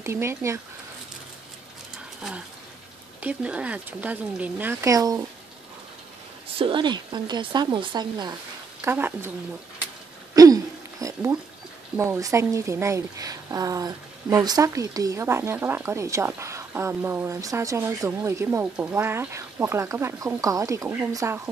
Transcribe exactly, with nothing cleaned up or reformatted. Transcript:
Cm nha. À, tiếp nữa là chúng ta dùng đến keo sữa này, băng keo sáp màu xanh, là các bạn dùng một bút màu xanh như thế này. À, màu sắc thì tùy các bạn nha, các bạn có thể chọn uh, màu làm sao cho nó giống với cái màu của hoa ấy, hoặc là các bạn không có thì cũng không sao, không.